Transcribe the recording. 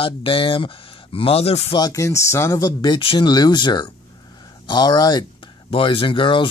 Goddamn motherfucking son of a bitch and loser. All right, boys and girls.